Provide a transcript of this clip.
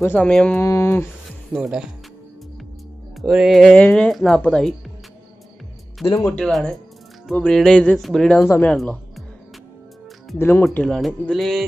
ഒരു സമയം നോക്കട്ടെ, ഒരു 7:40. ഇതിലും കുട്ടികളാണ്. ഇപ്പോൾ ബ്രീഡാവുന്ന സമയമാണല്ലോ. ഇതിലും കുട്ടികളാണ്. ഇതിൽ.